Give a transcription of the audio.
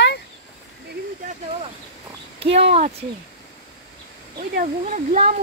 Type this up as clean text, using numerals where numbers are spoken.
কেউ আছে। ওই দেখ ওখানে গ্লাম।